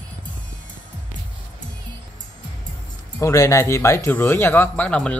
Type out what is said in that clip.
Con rề này thì 7,5 triệu nha các bác nào mình.